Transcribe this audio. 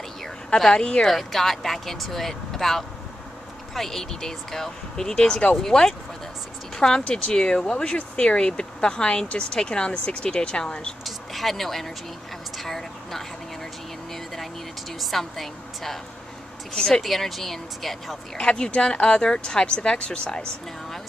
A year. About a year. But got back into it about probably 80 days ago. 80 days ago. What before the 60 days prompted you? What was your theory behind just taking on the 60-day challenge? Just had no energy. I was tired of not having energy and knew that I needed to do something to kick up the energy and to get healthier. Have you done other types of exercise? No, I was